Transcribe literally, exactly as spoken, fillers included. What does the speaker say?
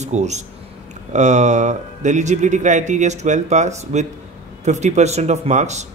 Course. Uh, the eligibility criteria is twelve pass with fifty percent of marks.